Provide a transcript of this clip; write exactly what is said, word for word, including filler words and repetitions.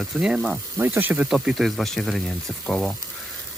Nie ma. No i co się wytopi, to jest właśnie w rynience w koło.